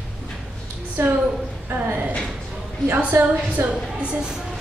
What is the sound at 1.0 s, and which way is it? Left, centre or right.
Speech, right.